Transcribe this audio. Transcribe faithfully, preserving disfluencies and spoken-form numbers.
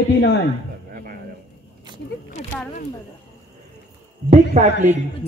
Eighty nine. Big fat lady.